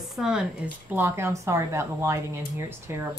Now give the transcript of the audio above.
Sun is blocking. I'm sorry about the lighting in here. It's terrible.